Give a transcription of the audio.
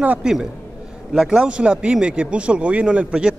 A las pymes. La cláusula pyme que puso el gobierno en el proyecto.